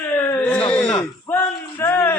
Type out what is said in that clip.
Vande.